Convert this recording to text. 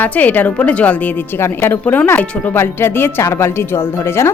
আছে এটার উপরে জল দিয়ে দিচ্ছি, কারণ এটার উপরেও না এই ছোটো বালতিটা দিয়ে 4 বালতি জল ধরে, জানো।